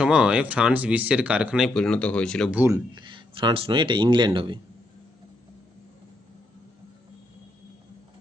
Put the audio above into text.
সময় ফ্রান্স বিশ্বের কারখানায় পরিণত হয়েছিল। ভুল, ফ্রান্স নয়, এটা ইংল্যান্ড হবে।